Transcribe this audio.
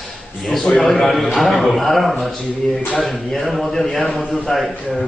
Jesu daleko, naravno, znači, kažem, jedan model taj.